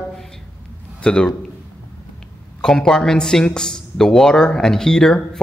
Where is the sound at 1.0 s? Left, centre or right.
Centre.